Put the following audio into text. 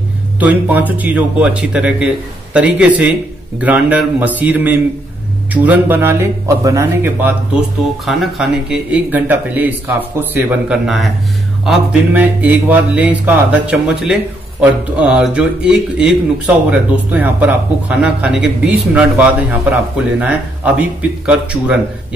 तो इन पांचों चीजों को अच्छी तरह के तरीके से ग्राइंडर मशीन में चूरन बना ले और बनाने के बाद दोस्तों खाना खाने के 1 घंटा पहले इसका आपको सेवन करना है। आप दिन में एक बार लें, इसका आधा चम्मच लें और जो एक नुस्खा हो रहा है दोस्तों यहाँ पर आपको खाना खाने के 20 मिनट बाद यहाँ पर आपको लेना है अविपत्तिकर चूरन।